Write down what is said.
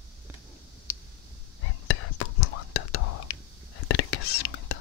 핸드 무브먼트도 해드리겠습니다.